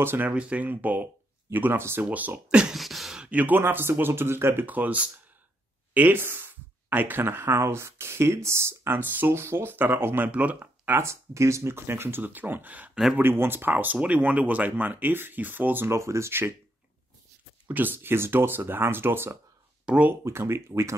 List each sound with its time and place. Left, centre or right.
0.0 s speech: right
0.3 s speech: right
2.0 s speech: right
2.4 s speech: centre
2.7 s a sound: centre
3.2 s speech: right
3.5 s speech: right
4.6 s speech: right
11.0 s speech: right
13.2 s speech: right
15.9 s speech: right
17.6 s speech: right
19.9 s speech: centre
20.2 s speech: right